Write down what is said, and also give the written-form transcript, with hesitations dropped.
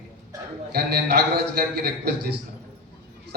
కానీ నేను నాగరాజు గారికి రిక్వెస్ట్ చేసిన.